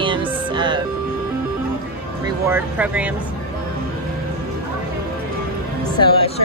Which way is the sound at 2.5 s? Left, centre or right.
Centre.